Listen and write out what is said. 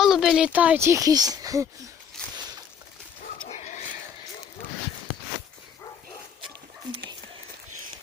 Голуби літають якісь.